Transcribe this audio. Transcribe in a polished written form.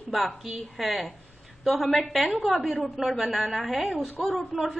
बाकी है। तो हमें 10 को अभी रूट नोड बनाना है, उसको रूट नोड।